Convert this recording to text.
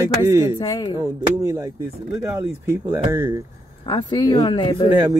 Like this. Don't do me like this. Look at all these people out here. I feel you on that, but have me.